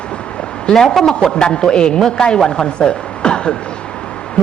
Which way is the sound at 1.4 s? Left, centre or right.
Left.